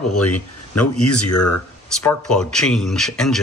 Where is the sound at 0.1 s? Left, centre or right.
Left.